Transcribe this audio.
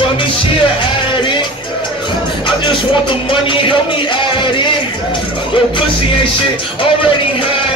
Me, she a addict. I just want the money, help me add it. Yo, pussy ain't shit, already had.